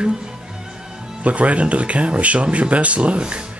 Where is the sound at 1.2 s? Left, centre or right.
Right.